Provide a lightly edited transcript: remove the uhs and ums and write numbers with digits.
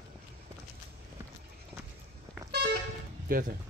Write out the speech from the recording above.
Fíjate.